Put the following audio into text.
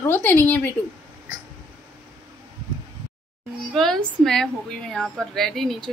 रोते नहीं है बेटू। बस मैं हो गई हूँ यहाँ पर रेडी, नीचे।